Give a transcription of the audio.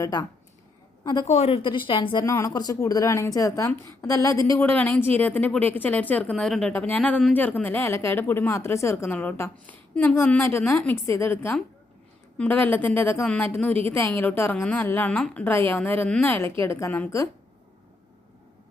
കേട്ടോ. അതൊക്കെ ഓരോരുത്തരുടെ ഇഷ്ടാനുസരണമാണ്. കുറച്ച് കൂടുതൽ വേണമെങ്കിൽ ചേർത്താം. അതല്ല ഇതിന്റെ കൂടെ വേണമെങ്കിൽ ജീരകത്തിന്റെ പൊടിയൊക്കെ ചിലർ ചേർക്കുന്നവരുണ്ട് കേട്ടോ. അപ്പോൾ ഞാനതൊന്നും ചേർക്കുന്നില്ല, ഏലക്കായുടെ പൊടി മാത്രമേ ചേർക്കുന്നുള്ളൂ കേട്ടോ. ഇനി നമുക്ക് നന്നായിട്ടൊന്ന് മിക്സ് ചെയ്തെടുക്കാം. നമ്മുടെ വെള്ളത്തിന്റെ അതൊക്കെ നന്നായിട്ടൊന്ന് ഉരുകി തേങ്ങയിലോട്ട് ഇറങ്ങുന്ന നല്ലോണം ഡ്രൈ ആവുന്നവരൊന്ന് ഇളക്കിയെടുക്കാം നമുക്ക്.